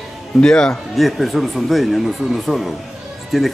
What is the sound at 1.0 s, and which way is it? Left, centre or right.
Speech, centre.